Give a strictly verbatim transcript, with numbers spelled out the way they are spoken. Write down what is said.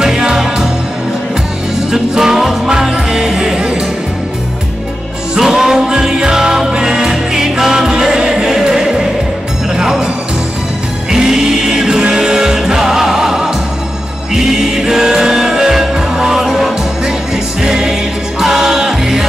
Jou is er toch maar één. Zonder jou ben ik alleen. En dan gaan we. Iedere dag, iedere morgen denk ik steeds aan jou.